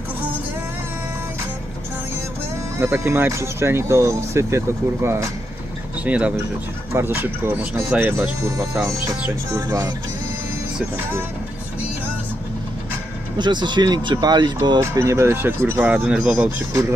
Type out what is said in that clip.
Na takiej małej przestrzeni to w syfie to kurwa się nie da wyżyć. Bardzo szybko można zajebać kurwa całą przestrzeń kurwa syfem kurwa. Muszę sobie silnik przypalić, bo nie będę się kurwa denerwował, czy kurwa.